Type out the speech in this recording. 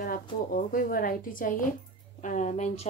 अगर आपको और कोई वैरायटी चाहिए मैं।